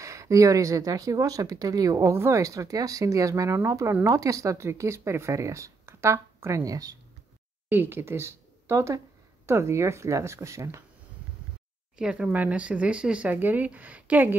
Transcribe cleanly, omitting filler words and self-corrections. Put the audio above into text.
Διορίζεται αρχηγός επιτελείου 8ης Στρατιάς Συνδυασμένων Όπλων Νότιας Στρατιωτικής Περιφέρειας κατά Ουκρανίας. Διοικητής τότε το 2021. Συγκεκριμένες ειδήσεις έγκαιρη και.